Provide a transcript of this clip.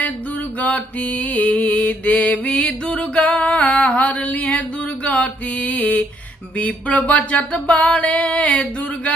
दुर्गति, देवी दुर्गा हरली है दुर्गति, विप्र बचत बाड़े दुर्गा।